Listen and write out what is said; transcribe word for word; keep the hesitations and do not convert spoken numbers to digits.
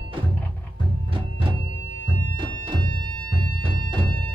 (no speech)